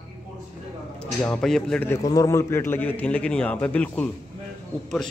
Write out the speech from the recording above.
यहाँ पर ये प्लेट देखो, नॉर्मल प्लेट लगी होती है, लेकिन यहाँ पे बिल्कुल ऊपर।